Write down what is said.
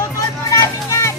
Tutol po namin yan.